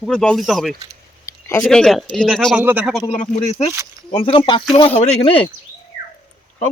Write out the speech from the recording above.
পুকুরে জল দিতে হবে। ঠিক আছে? আজকে জল এই দেখা মাছগুলো, দেখা কতগুলো মাছ মরে গেছে। কমসে কম 5 কিলো মাছ হবে রে এখানে। সব।